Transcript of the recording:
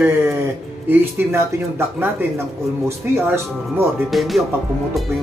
I-steam natin yung duck natin ng almost 3 hours or more. Depende yung pag pumutok na yung